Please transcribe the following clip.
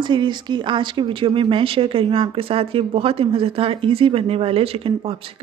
Series की आज की वीडियो में मैं शेयर कर रही हूँ आपके साथ ये बहुत ही मज़ेदार इजी बनने वाले चिकन पॉप्सिकल।